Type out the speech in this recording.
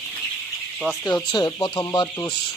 তো আজকে হচ্ছে প্রথমবার তুষ।